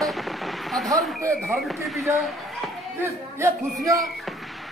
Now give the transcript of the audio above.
अधर्म पे धर्म की विजय, ये खुशियाँ।